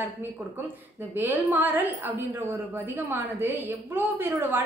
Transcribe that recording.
எல்லாருக்குமே கொடுக்கும். இந்த வேல்மாறல் அப்படின்ற ஒரு பதிகமானது எவ்வளோ பேரோட